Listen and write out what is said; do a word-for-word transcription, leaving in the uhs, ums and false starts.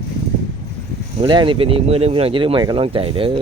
มื้อแรกนี่เป็นอีกมื้อหนึงพี่น้องจะลืมให้กำลังใจเด้อ